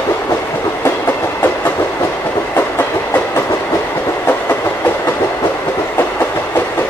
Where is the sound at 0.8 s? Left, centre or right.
Left.